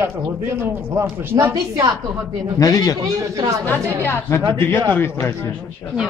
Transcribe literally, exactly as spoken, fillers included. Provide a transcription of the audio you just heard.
Годину в главпочтамті. На десяту годину. На дев'яту. Реєстрація. На дев'яту. На дев'яту реєстрацію. Ні.